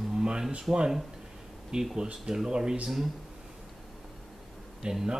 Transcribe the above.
Minus 1 equals the logarithm, the